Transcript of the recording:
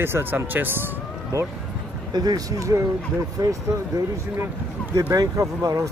Some chess board. And this is the first, the original, the Bank of Maron.